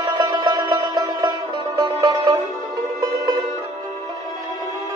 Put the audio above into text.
(no speech)